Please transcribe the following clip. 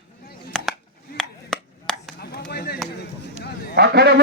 आखाड्यामध्ये.